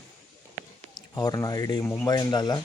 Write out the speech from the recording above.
ಅವ್ರನ್ನ ಇಡೀ ಮುಂಬೈಯಿಂದ ಅಲ್ಲ.